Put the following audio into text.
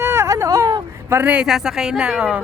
Ano, oh. Parne, sasakay na, oh.